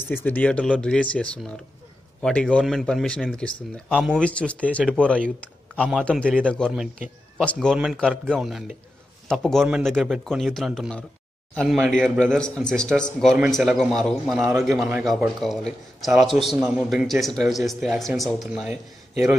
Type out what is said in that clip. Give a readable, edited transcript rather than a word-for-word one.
తీస్తే థియేటర్లో రిలీజ్ చేస్తున్నారు. వాటికి గవర్నమెంట్ పర్మిషన్ ఎందుకు ఇస్తుంది? ఆ మూవీస్ చూస్తే చెడిపోరా యూత్? ఆ మాత్రం తెలియదా గవర్నమెంట్కి? ఫస్ట్ గవర్నమెంట్ కరెక్ట్గా ఉండండి. తప్పు గవర్నమెంట్ దగ్గర పెట్టుకొని యూత్ అంటున్నారు. And my dear brothers and sisters, governments ఎలాగో మారవు, మన ఆరోగ్యం మనమే కాపాడుకోవాలి. చాలా చూస్తున్నాము, డ్రింక్ చేసి డ్రైవ్ చేస్తే యాక్సిడెంట్స్ అవుతున్నాయి. ఏ రోజు.